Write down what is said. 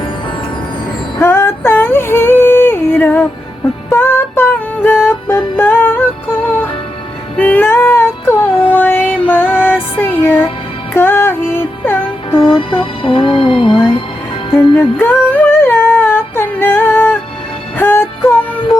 At ang hirap, magpapanggap ba ako na ako ay masaya kahit ang totoo ay talagang wala ka na? At kung